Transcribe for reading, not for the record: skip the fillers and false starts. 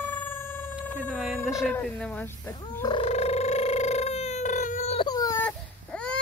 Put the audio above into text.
Я думаю, він дожити не може так вже.